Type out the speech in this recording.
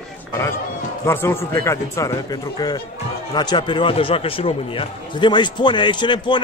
Baraj. Doar să nu fiu plecat din țară, pentru că în acea perioadă joacă și România. Vedem aici Ponea, excelent Ponea.